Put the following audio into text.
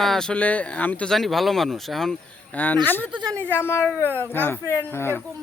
আসলে আমি তো জানি ভালো মানুষ। এখন আমিও তো জানি যে আমার গার্লফ্রেন্ড এরকম।